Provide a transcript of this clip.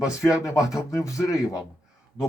Атмосферным атомным взрывом. Но